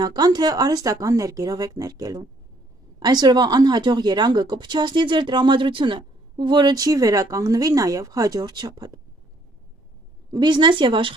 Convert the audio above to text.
Բնական թե արհեստական ներկերով եք ներկելու։ Այսօրվա անհաջող երանգը կփչացնի ձեր տրամադրությունը, որը չի վերականգնվի նաև հաջորդ շաբաթ։ Բիզնես և